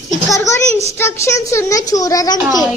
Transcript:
ఇక్కడ కూడా ఇన్స్ట్రక్షన్స్ ఉన్నాయి చూడడానికి.